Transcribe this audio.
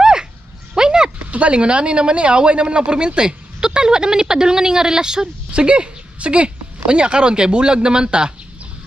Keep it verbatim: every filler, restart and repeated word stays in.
Why not? Total, ingon ani naman ni, away naman lang permente. Total wa naman ni padulngan ni nga relasyon. Sige, sige. Unya karon kay bulag naman ta.